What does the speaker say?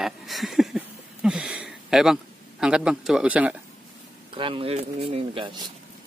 Ayo Bang, angkat Bang, coba bisa nggak? Keren ini guys.